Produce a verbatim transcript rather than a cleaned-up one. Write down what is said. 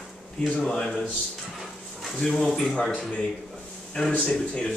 Peas and limas. It won't be hard to make. I'm gonna say potatoes.